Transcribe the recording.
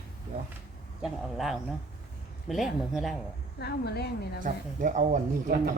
เดี๋ยว จังเอาเล่าเนาะมื้อแรกมื้อเฮาเล่าอะ เล่ามาแรงนี่แล้ว ครับ แม่ เดี๋ยวเอาอันนี้ก่อนแม่